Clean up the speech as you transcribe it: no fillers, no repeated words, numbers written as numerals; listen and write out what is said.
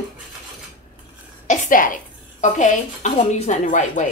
Ecstatic, okay? I hope I'm using that in the right way.